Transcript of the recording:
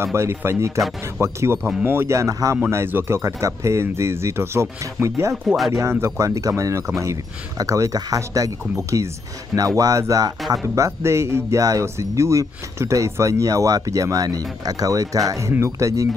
Ambayo ilifanyika wakiwa pamoja na Harmonize wakiwa katika penzi zito. So Mwijaku alianza kuandika maneno kama hivi, akaweka hashtag kumbukizi na waza happy birthday ijayo, sijui tutaifanyia wapi jamani, akaweka nukta nyingi.